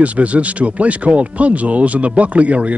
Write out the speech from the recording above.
His visits to a place called Punzel's in the Buckley area.